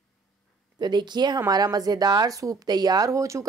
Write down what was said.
तो देखिए हमारा मज़ेदार सूप तैयार हो चुका।